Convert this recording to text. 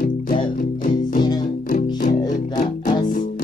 They don't care about us.